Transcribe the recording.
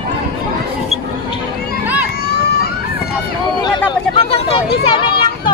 Hindi na dapat siya Hanggang 27 lang to.